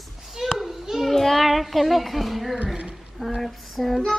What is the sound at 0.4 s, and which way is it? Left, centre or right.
Children playing, centre.